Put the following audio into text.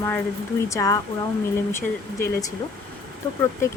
আমার দুই জা ওরাও মিলেমিশে জ্বেলেছিল। তো প্রত্যেকে।